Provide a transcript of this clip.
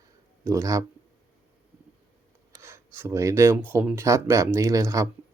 ดูนะครับ สวยเดิมคมชัดแบบนี้เลยนะครับ